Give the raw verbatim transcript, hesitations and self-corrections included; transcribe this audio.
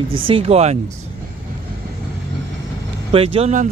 veinticinco años. Pues yo no ando.